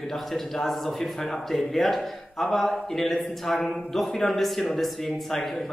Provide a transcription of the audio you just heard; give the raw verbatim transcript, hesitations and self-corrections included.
Gedacht hätte, da ist es auf jeden Fall ein Update wert. Aber in den letzten Tagen doch wieder ein bisschen und deswegen zeige ich euch mal.